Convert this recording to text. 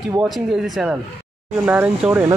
Keep watching the channel. यो नारायण चौर होइन।